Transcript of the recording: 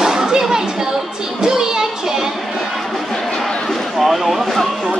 界外球，请注意安全。哎呦，我看球。